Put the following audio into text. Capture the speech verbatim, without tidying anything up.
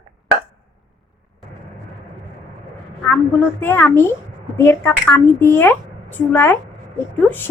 আমগুলোতে আমি দেড় কাপ পানি দিয়ে চুলায় একটু।